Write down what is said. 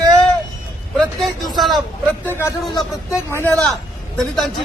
प्रत्येक दिवसाला, प्रत्येक आठवड्याला, प्रत्येक महिन्याला दलितांची.